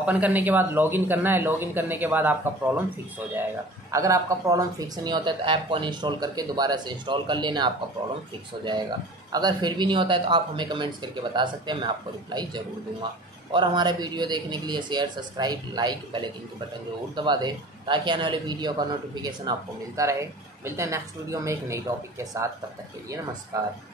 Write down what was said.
Open करने के बाद लॉगिन करना है। लॉगिन करने के बाद आपका प्रॉब्लम फिक्स हो जाएगा। अगर आपका प्रॉब्लम फिक्स नहीं होता है तो ऐप को अनइंस्टॉल करके दोबारा से इंस्टॉल कर लेना, आपका प्रॉब्लम फिक्स हो जाएगा। अगर फिर भी नहीं होता है तो आप हमें कमेंट्स करके बता सकते हैं, मैं आपको रिप्लाई ज़रूर दूंगा। और हमारा वीडियो देखने के लिए share, subscribe, like, bell icon के बटन जरूर दबा दें ताकि आने वाले वीडियो का नोटिफिकेशन आपको मिलता रहे। मिलते हैं नेक्स्ट वीडियो में एक नई टॉपिक के साथ, तब तक के लिए नमस्कार।